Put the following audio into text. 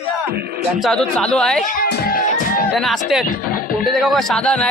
त्यांचा अजून चालू आहे, त्यांना असते कोणते का साधा नाही.